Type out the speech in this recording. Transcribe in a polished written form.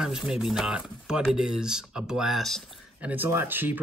Maybe not, but it is a blast, and it's a lot cheaper.